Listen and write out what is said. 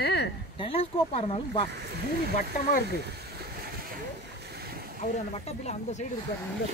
டெலஸ்கோப்பா இருந்தாலும் பூமி வட்டமா இருக்கு. அவர் அந்த வட்டத்துல அந்த சைடு இருக்காரு, இந்த.